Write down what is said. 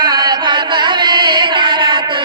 फसवे करत।